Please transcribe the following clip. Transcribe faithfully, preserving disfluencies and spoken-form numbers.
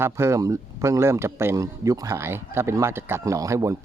ถ้าเพิ่มเพิ่งเริ่มจะเป็นยุบหาย ถ้าเป็นมากจะกัดหนองให้วน